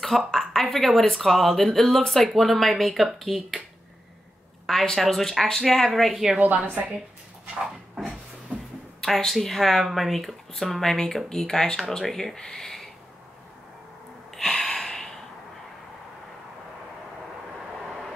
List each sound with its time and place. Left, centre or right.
0.3 s a sound: centre
0.7 s speech: centre
4.6 s speech: centre
6.4 s a woman's voice: right
9.0 s speech: centre
14.3 s gasp: centre